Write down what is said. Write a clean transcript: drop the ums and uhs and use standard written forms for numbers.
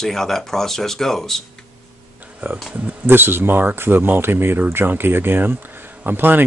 See how that process goes. This is Mark, the multimeter junkie again. I'm planning